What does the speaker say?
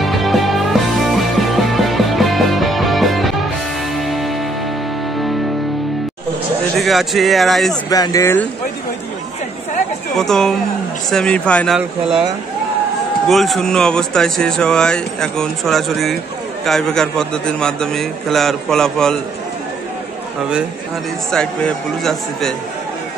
এদিকে আছে অ্যারাইজ ব্যান্ডেল, প্রথম সেমিফাইনাল খেলা গোল শূন্য অবস্থায় শেষ হওয়ায় এখন সরাসরি টাইব্রেকার পদ্ধতির মাধ্যমে খেলার ফলাফল হবে। আর এই সাইড ব্লু জার্সিতে।